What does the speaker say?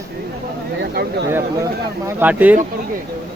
हे आपलं पाटील.